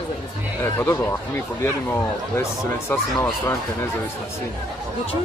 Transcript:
E, pa dobro, ako mi pobijedimo, SSM je sasvim nova stranka i nezavisna Sinj.